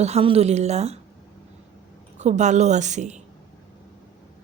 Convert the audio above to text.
আলহামদুলিল্লাহ, খুব ভালো আছি।